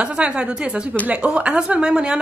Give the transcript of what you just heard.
Sometimes I do taste test, people be like, oh, I spend my money on